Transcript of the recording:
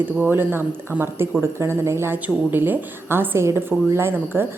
ഇതുപോലെ ഒന്ന് അമർത്തി കൊടുക്കുകയാണെന്നുണ്ടെങ്കിൽ ആ ചൂടിൽ ആ സൈഡ് ഫുള്ളായി നമുക്ക്